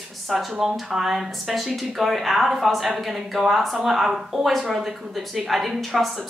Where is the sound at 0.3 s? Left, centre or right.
Centre.